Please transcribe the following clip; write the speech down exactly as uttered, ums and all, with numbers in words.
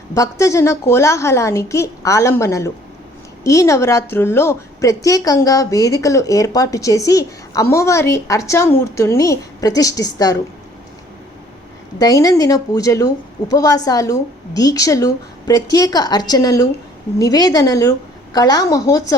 భక్తజన కోలాహలానికి ఆలంబనలు. ఈ నవరాత్రుల్లో ప్రత్యేకంగా వేదికలు ఏర్పాటు చేసి అమ్మవారి అర్చామూర్తుల్ని ప్రతిష్ఠిస్తారు. దైనందిన పూజలు, ఉపవాసాలు, దీక్షలు, ప్రత్యేక అర్చనలు, నివేదనలు, కళా మహోత్సవ.